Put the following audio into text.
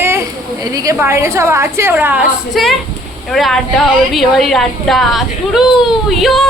এদিকে বাইরে সব আছে, ওরা আসছে, এবারে আড্ডা হবে, বিয়ে বাড়ির আড্ডা শুরু। ইয়ো।